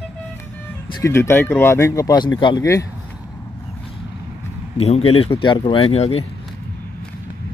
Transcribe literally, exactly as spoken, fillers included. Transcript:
इसकी जुताई करवा देंगे कपास निकाल के, गेहूं के लिए इसको तैयार करवाएंगे आगे।